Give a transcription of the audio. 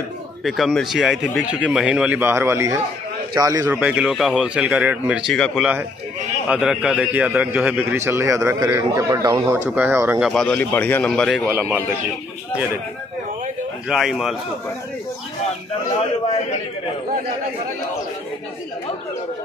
Pickup मिर्ची आई थी, बिक चुकी, महीन वाली बाहर वाली है। 40 रुपये किलो का होलसेल का रेट मिर्ची का खुला है। अदरक का देखिए, अदरक जो है बिक्री चल रही है, अदरक का रेट इनके ऊपर डाउन हो चुका है। औरंगाबाद वाली बढ़िया नंबर 1 वाला माल देखिए, ये देखिए ड्राई माल सुपर।